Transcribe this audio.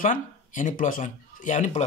1, यहाँ पनि +1, यहाँ पनि प्लस।